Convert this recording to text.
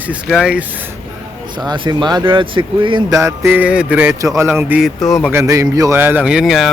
Guys, saka si Mother at si Queen. Dati, diretso ka lang dito. Maganda yung view, kaya lang yun nga,